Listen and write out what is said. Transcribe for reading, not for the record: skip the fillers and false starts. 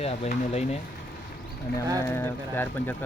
આ ભાઈને લઈને અને અમે ટાયર પંચર.